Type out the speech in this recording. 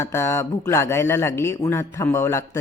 आता भूक लागायला लागली, उन्हात थांबावं लागतं.